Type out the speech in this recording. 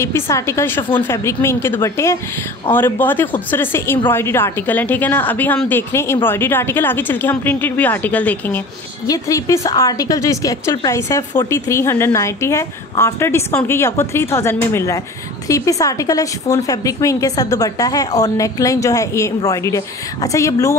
Piece article chiffon fabric में इनके दुपट्टे हैं और बहुत ही खूबसूरत से एम्ब्रॉयडर्ड आर्टिकल है, ठीक है ना। अभी हम देख रहे हैं एम्ब्रॉयडर्ड आर्टिकल, आगे चल के हम प्रिंटेड भी आर्टिकल देखेंगे। ये 3 पीस आर्टिकल जो इसकी एक्चुअल प्राइस है 4390 है, आफ्टर डिस्काउंट के ये आपको 3000 में मिल रहा है। 3 पीस आर्टिकल है शिफॉन फैब्रिक में, इनके साथ दुपट्टा है और नेक लाइन जो है ये एम्ब्रॉयडर्ड है। अच्छा, ये ब्लू।